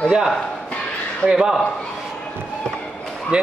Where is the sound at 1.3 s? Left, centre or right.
Centre.